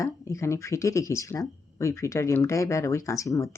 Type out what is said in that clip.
এখানে ফেটে রেখেছিলাম, ওই ফেটা ডিমটা এবার ওই কাঁচির মধ্যে।